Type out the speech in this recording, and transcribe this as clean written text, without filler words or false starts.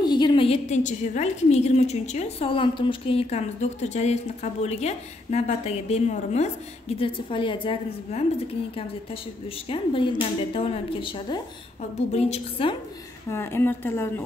27 fevral 2023 yil Sog'lom turmush klinikamiz doktor Jalilovni qabuliga navbatdagi bemorimiz gidrotsefaliya diagnozi bilan bizni klinikamizga tashrif buyurishgan. Bir yildan beri davolanib kelishadi. Bu birinchi qism, MRTlarni.